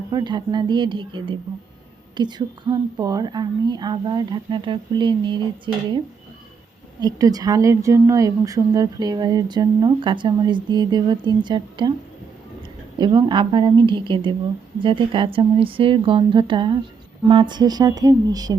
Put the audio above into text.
তারপর ঢাকনা দিয়ে ঢেকে দেব। কিছুক্ষণ পর আমি আবার ঢাকনাটা খুলে নেড়ে চেড়ে একটু ঝালের জন্য এবং সুন্দর ফ্লেভারের জন্য কাঁচামরিচ দিয়ে দেব 3-4টা, এবং আবার আমি ঢেকে দেব যাতে কাঁচামরিচের গন্ধটা মাছের সাথে মিশে।